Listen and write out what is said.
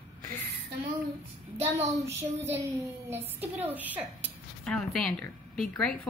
Some old dumb old shoes and a stupid old shirt. Alexander, be grateful.